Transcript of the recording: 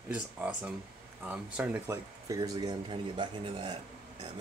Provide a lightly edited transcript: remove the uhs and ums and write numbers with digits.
It's just awesome. I'm starting to collect figures again, trying to get back into that. And